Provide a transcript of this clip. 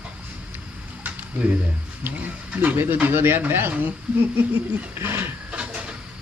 ลุยไปเลย หลุยไปตัวจีตัวเดียนเนี่ย